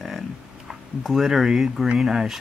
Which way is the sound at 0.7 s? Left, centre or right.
Centre.